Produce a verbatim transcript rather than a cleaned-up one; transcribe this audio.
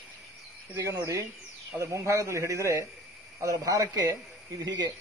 ಇದೀಗ ನೋಡಿ, ಅದರ ಮುಂಭಾಗದಲ್ಲಿ ಹಿಡಿದರೆ ಅದರ ಭಾರಕ್ಕೆ ಇದು ಹೀಗೆ.